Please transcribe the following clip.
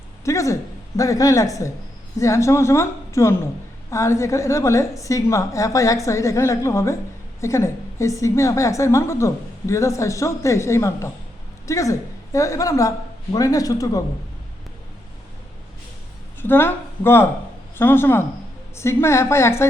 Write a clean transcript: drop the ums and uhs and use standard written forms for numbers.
ঠিক আছে? দেখো, এখানে লাগছে যে এন সমান সমান 54, আর যে এখানে এটা বলে sigma F I X I, এটা এখানে লিখলেও হবে। এখানে এই sigma F I x আইয়ের মান কত? 2423, এই মানটা। ঠিক আছে? এবার আমরা গড় নির্ণয়ের সূত্র করব। সুতরাং গড় সমান সমান sigma F I X I.